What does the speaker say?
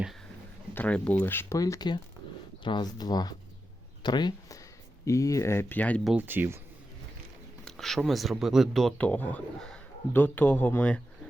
Три були шпильки. Раз, два, три. І п'ять болтів. Що ми зробили до того? До того ми